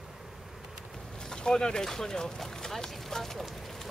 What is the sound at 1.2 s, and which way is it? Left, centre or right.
Boat, centre.